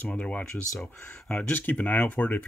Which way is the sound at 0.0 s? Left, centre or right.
Centre.